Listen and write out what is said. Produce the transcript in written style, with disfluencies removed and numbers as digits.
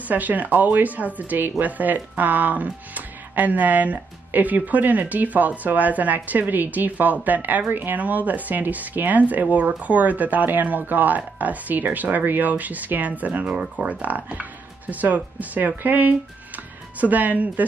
Session always has the date with it. And then if you put in a default, so as an activity default, then every animal that Sandy scans, it will record that that animal got a CEDARR. So every yo she scans, then it'll record that. So say okay. So then this